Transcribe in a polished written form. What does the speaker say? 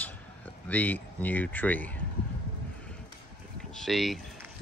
The new tree. You can see.